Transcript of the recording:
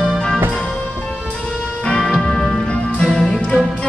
Let it go.